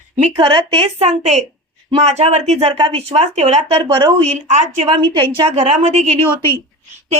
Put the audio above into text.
मी खरं तेच सांगते. माझ्यावरती जर का विश्वास ठेवला तर बरं होईल. आज जेव्हा मी त्यांच्या घरामध्ये गेली होती.